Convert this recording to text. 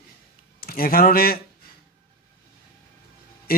এঘাৰৰে।